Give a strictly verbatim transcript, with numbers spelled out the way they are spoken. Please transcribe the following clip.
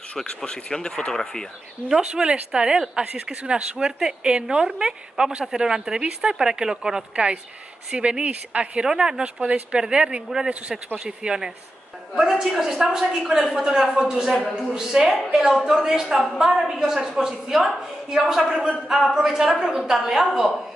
Su exposición de fotografía. No suele estar él, así es que es una suerte enorme. Vamos a hacer una entrevista y para que lo conozcáis. Si venís a Gerona no os podéis perder ninguna de sus exposiciones. Bueno, chicos, estamos aquí con el fotógrafo Josep Burcet, el autor de esta maravillosa exposición, y vamos a, a aprovechar a preguntarle algo.